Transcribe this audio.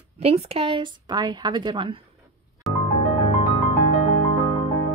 Thanks, guys. Bye. Have a good one.